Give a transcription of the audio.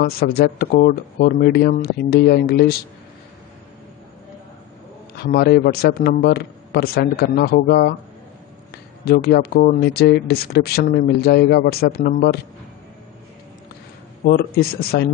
Subject code और medium Hindi या English हमारे व्हाट्सएप नंबर पर सेंड करना होगा, जो कि आपको नीचे डिस्क्रिप्शन में मिल जाएगा व्हाट्सएप नंबर। और इस असाइनमेंट।